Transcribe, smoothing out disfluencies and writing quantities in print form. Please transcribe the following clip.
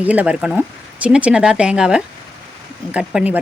நெய்யில் வறுக்கணும். சின்ன சின்னதாக தேங்காவை கட் பண்ணி.